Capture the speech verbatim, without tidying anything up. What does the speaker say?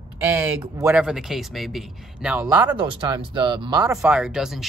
egg, whatever the case may be. Now, a lot of those times, the modifier doesn't